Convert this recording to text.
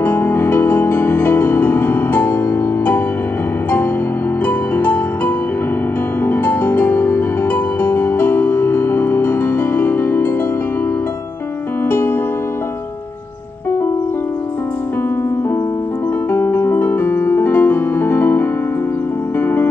(no speech)